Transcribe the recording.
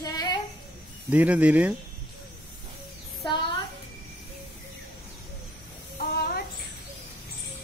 6, धीरे धीरे। 7, 8।